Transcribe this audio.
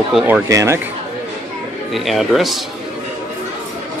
Local Organic, the address.